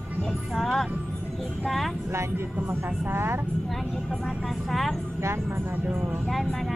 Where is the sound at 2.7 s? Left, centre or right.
Right.